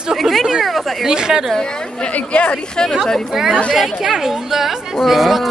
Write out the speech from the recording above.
Ik weet niet meer wat hij eerst Rigedde. Ja, Rigedde zei hij voor mij. Weet je wat?